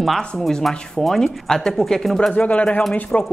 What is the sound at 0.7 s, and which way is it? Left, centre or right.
Speech, centre.